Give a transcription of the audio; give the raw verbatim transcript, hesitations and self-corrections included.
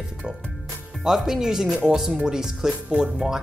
Difficult. I've been using the awesome Woody's Cliffboard mic.